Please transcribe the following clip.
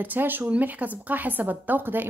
درتهاش، والملح كتبقى حسب الذوق دائما.